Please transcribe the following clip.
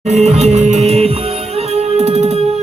(no speech)